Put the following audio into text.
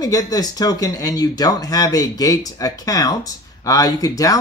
To get this token and you don't have a Gate account, you could download.